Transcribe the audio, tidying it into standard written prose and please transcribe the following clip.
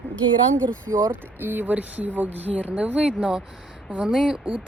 Гейрангерфьорд і верхівок гір не видно. Вони у